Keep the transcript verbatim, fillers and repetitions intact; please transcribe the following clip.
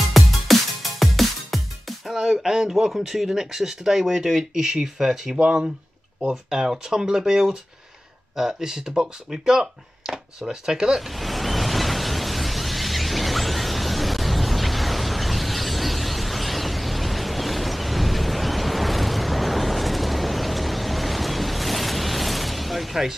Hello and welcome to the Nexus. Today we're doing issue thirty-one of our Tumbler build. Uh, this is the box that we've got, so let's take a look. Okay,